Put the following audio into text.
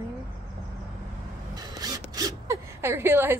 I realized.